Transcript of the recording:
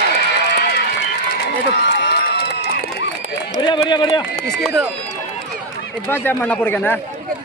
ये तो बढ़िया, बढ़िया, बढ़िया। इसके तो एडवांस जंप मारना पड़ेगा ना।